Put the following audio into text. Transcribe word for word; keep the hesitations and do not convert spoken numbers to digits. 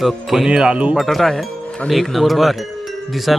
पनीर, आलू, बटाटा आहे आणि वरण एक नंबर. आहे. दिसायला.